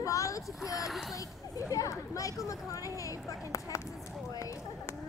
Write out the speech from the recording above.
Bottle of tequila. He's like Michael McConaughey, fucking Texas boy.